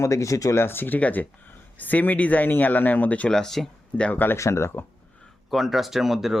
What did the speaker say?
মধ্যে কিছু চলে আসছি, ঠিক আছে? সেমি ডিজাইনিং অ্যালানের মধ্যে চলে আসছি। দেখো কালেকশানটা দেখো, কন্ট্রাস্টের মধ্যে।